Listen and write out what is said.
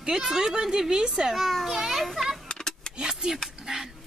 Geht's rüber in die Wiese? Ja, jetzt. Nein.